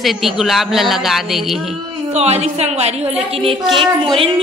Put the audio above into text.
सेती गुलाब ला लगा दे गे हे। सॉरी संगवारी हो, लेकिन ये केक मोरे।